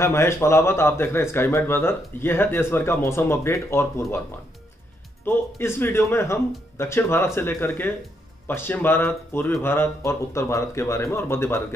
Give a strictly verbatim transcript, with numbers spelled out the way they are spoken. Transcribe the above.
महेश पलावत, आप देख रहे हैं स्काईमेट वेदर। यह है देश भर का मौसम अपडेट और पूर्वानुमान। तो इस वीडियो में हम दक्षिण भारत से लेकर के पश्चिम भारत, पूर्वी भारत और उत्तर भारत के बारे में और मध्य भारत के।